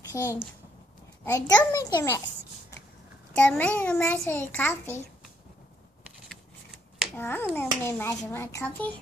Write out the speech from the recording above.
King. Don't make a mess. Don't make a mess with your coffee. I don't make a mess with my coffee.